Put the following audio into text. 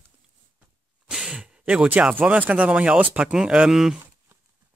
Ja gut, ja, wollen wir das Ganze einfach mal hier auspacken.